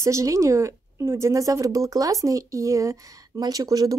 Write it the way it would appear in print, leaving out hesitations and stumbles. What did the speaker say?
Сожалению, ну, динозавр был классный, и мальчик уже думал,